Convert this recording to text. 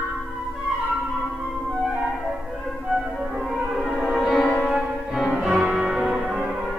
(no speech)